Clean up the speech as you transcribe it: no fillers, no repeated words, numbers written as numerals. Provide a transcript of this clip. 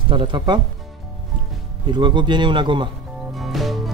Está la tapa y luego viene una goma.